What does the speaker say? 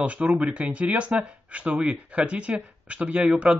что рубрика интересна, что вы хотите, чтобы я ее продолжил.